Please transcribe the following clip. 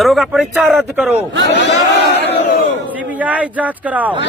दरोगा परीक्षा रद्द करो, सीबीआई जांच कराओ।